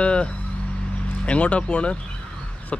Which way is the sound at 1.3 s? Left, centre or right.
Left.